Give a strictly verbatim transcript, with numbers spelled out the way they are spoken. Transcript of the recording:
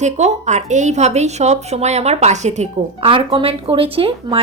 থেকো আর এইভাবেই সব সময় আমার পাশে থেকো। আর কমেন্ট করেছে।